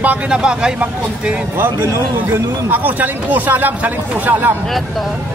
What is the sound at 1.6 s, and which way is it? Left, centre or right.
Speech, right.